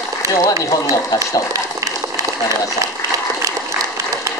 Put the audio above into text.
今日は日本の勝ちとなりました。